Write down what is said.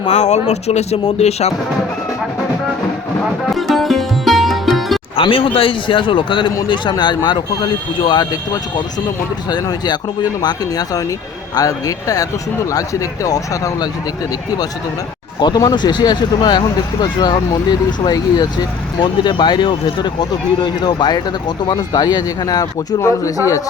মা অলমোস্ট চলে এসেছে মন্দিরের সামনে। আমি এখন দাঁড়িয়েছি সিয়াসো রক্ষাকালী মন্দিরের সামনে। আজ মা রক্ষাকালীর পুজো, আর দেখতে পাচ্ছ কত সুন্দর মন্দিরটি সাজানো হয়েছে। এখনো পর্যন্ত মাকে নিয়ে আসা হয়নি। আর গেটটা এত সুন্দর লাগছে দেখতে, অসাধারণ লাগছে দেখতে, দেখতেই পাচ্ছ তোমরা কত মানুষ এসে আছে। তোমরা এখন দেখতে পাচ্ছ এখন মন্দিরের দিকে সবাই এগিয়ে যাচ্ছে। মন্দিরের বাইরে ও ভেতরে কত ভিড় হয়েছে। দেখো বাইরেটাতে কত মানুষ দাঁড়িয়ে আছে এখানে, আর প্রচুর মানুষ এসে যাচ্ছে।